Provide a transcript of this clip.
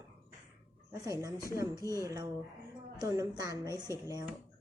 แล้วใส่น้ำเชื่อมที่เรา ต้มน้ำตาลไว้เสร็จแล้ว